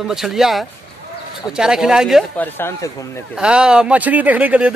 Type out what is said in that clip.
मछलियाँ है, उसको चारा खिलाएंगे। परेशान थे घूमने के लिए। हाँ, मछली देखने के लिए।